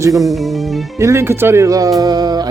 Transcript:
지금 1링크짜리가.